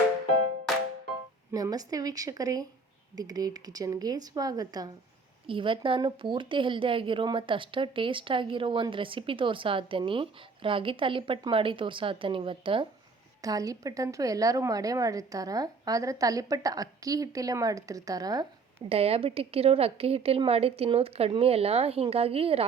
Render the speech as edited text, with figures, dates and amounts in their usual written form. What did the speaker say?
ನಮಸ್ತೆ ವೀಕ್ಷಕರೇ, the great ಕಿಚನ್ಗೆ ಸ್ವಾಗತ. ಇವತ್ತು ನಾನು ಪೂರ್ತಿ ಹೆಲ್ದಿ ಆಗಿರೋ ಮತ್ತು ಅಷ್ಟೇ ಟೇಸ್ಟ್ ಆಗಿರೋ ಒಂದು ರೆಸಿಪಿ ತೋರ್ಸಾತೇನಿ. ರಾಗಿ ತಾಲಿಪಟ್ಟು ಮಾಡಿ ತೋರ್ಸಾತೇನಿ ಇವತ್ತು. ತಾಲಿಪಟ್ಟಂತೂ ಎಲ್ಲರೂ ಮಾಡೇ ಮಾಡಿರ್ತಾರೆ, ಆದ್ರೆ ತಾಲಿಪಟ್ಟು ಅಕ್ಕಿ ಹಿಟ್ಟಲ್ಲೇ ಮಾಡ್ತಿರ್ತಾರೆ. ಡಯಾಬಿಟಿಕ್ ಇರೋರು ಅಕ್ಕಿ ಹಿಟ್ಟಲ್ಲಿ ಮಾಡಿ ತಿನ್ನೋದು ಕಡಿಮೆ ಅಲ್ಲ, ಹೀಗಾಗಿ.